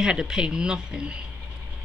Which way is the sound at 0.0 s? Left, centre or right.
Centre.